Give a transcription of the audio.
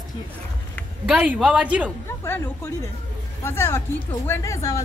Ngai wa Wanjiru. Ndakwĩra nĩ ũkũrire. Wazee wakiitwa uendeza.